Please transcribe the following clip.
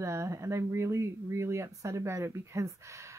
And I'm really, really upset about it because